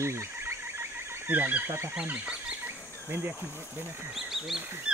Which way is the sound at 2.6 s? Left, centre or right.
Right.